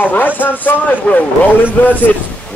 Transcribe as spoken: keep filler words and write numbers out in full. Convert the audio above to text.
Right-hand side will roll inverted.